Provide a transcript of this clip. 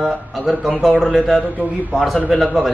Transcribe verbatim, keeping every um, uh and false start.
अगर कम का ऑर्डर लेता है तो क्योंकि पार्सल पे लगभग।